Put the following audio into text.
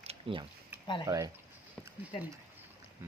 อิหยัง ปลาไหล อะไร มันเป็น